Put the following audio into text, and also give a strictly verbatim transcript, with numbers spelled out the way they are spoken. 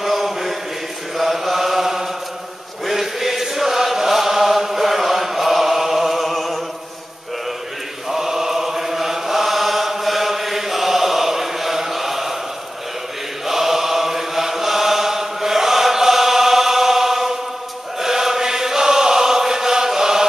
Go with me to that land, with me to that land where I'm bound. There'll be love in that land, there'll be love in that land, there'll be love in that land where I'm bound. There'll be love in that land.